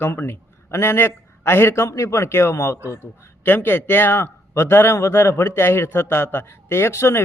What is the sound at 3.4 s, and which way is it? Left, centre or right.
A man's voice, left.